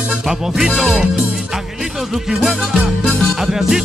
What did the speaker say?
Papofito, Angelitos Luquihuepa, Adriancito.